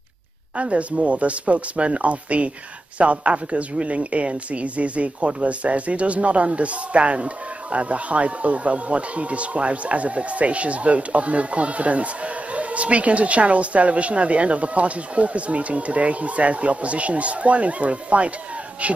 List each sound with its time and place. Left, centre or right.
0.6 s speech: right